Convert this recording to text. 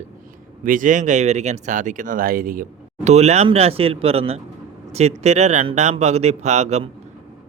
വിജയം കൈവരിക്കാൻ സാധിക്കുന്നതായിരിക്കും. തുലാം രാശിയിൽ പിറന്ന് ചിത്തിര രണ്ടാം പകുതി ഭാഗം.